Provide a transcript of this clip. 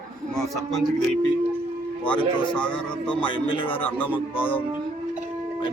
మా సర్పంచ్కి తెలిపి వారితో సహకారంతో మా ఎమ్మెల్యే గారు అండ మాకు బాగా ఉంది.